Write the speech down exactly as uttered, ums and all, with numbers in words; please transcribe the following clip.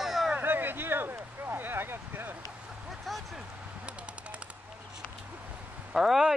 Look at you. Yeah, I got scared. We're touching. All right.